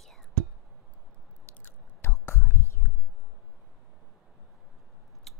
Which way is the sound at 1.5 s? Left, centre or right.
Left.